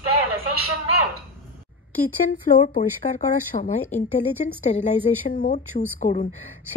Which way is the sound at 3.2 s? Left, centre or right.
Left.